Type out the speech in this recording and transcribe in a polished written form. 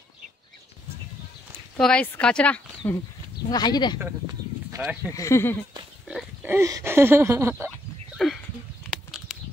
To guys, kachra. Hai de.